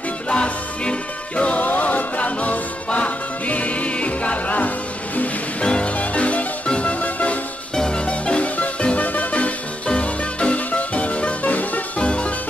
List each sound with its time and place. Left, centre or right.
0.3 s music: left
5.6 s music: left
7.7 s music: centre
8.1 s music: left
12.0 s music: left